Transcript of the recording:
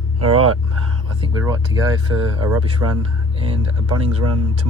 All right, I think we're right to go for a rubbish run and a Bunnings run tomorrow.